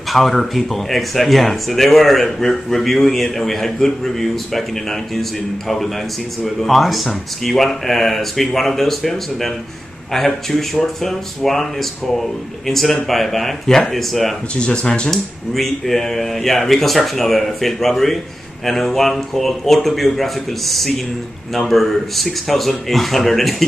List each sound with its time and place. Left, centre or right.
0.1 s speech: centre
6.4 s speech: centre
14.5 s speech: left
15.0 s speech: centre